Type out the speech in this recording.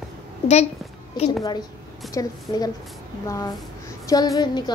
चल गाड़ी चल निकल बाहर, चल भी निकल।